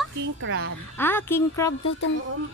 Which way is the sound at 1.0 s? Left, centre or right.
Centre.